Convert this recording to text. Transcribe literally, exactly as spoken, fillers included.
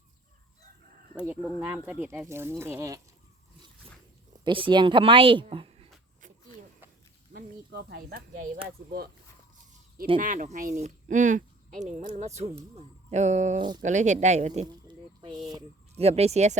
ว่าอยากลงน้ำก็เด็ดเอาแถวนี้แหละ ไปเสี่ยงทำไม ตะกี้มันมีกอไผ่บักใหญ่ว่าสิบ่เฮ็ดหน้าดอกไห้นี่ อืม ไอ้หนึ่งมันมาสุมอะ เออ ก็เลยเฮ็ดได้วะติ มันก็เลยเป็น เกือบได้เสีย